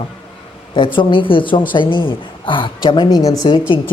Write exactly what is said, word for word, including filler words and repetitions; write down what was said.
แต่ช่วงนี้คือช่วงใช้หนี้อาจจะไม่มีเงินซื้อจริงๆ